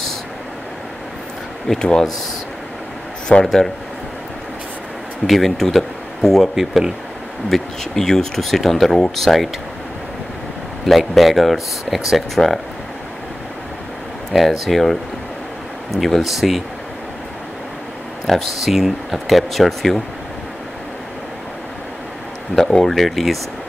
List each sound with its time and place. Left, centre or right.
1.7 s speech: centre
3.4 s speech: centre
5.2 s speech: centre
7.4 s speech: centre
10.9 s speech: centre
14.3 s speech: centre
18.2 s speech: centre
22.6 s speech: centre